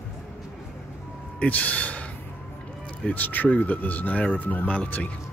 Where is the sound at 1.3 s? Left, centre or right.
Left.